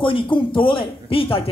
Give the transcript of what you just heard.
Pokojni kum Tole, pitajte.